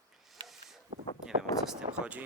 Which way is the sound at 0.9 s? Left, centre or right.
Right.